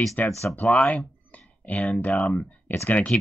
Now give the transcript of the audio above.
That supply, and it's going to keep